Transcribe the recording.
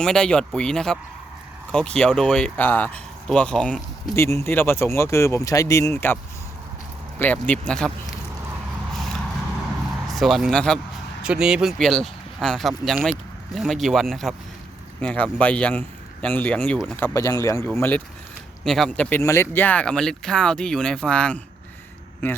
ไม่ได้หยอดปุ๋ยนะครับ เขาเขียวโดย ตัวของดินที่เราผสมก็คือผมใช้ดินกับ แกลบดิบนะครับ ส่วนนะครับชุดนี้เพิ่งเปลี่ยนนะครับยังไม่กี่วันนะครับ เนี่ยครับใบยังเหลืองอยู่นะครับใบยังเหลืองอยู่เมล็ด เนี่ยครับจะเป็นเมล็ดหญ้ากับเมล็ดข้าวที่อยู่ในฟาง เนี่ย